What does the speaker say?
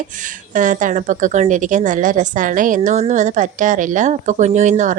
തണുപ്പൊക്കെ കൊണ്ടിരിക്കാൻ നല്ല രസമാണ്. എന്നൊന്നും അത് പറ്റാറില്ല. അപ്പോൾ കുഞ്ഞു ഇന്ന്.